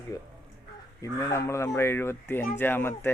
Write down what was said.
ഇന്ന് നമ്മൾ നമ്മുടെ 75-ാമത്തെ.